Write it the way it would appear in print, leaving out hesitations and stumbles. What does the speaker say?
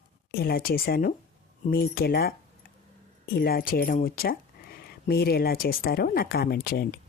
ఎలా చేశాను, మీకెలా ఇలా చేయడం వచ్చా, మీరు ఎలా చేస్తారో నాకు కామెంట్ చేయండి.